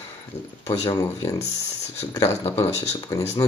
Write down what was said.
poziomów, więc gra na pewno się szybko nie znudzi.